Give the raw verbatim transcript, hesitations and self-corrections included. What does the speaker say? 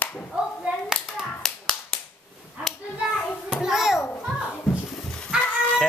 Oh, then the grass. After that is the blue. Uh-uh.